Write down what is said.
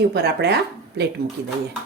ઉપર આપણે આ પ્લેટ મૂકી દઈએ.